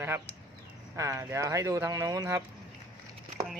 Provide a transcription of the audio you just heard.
นะครับ เดี๋ยวให้ดูทางนู้นครับ ทาง